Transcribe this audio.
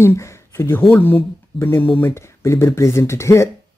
So the whole bending moment will be represented here.